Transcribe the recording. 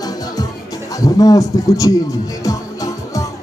Bruno Tecucin.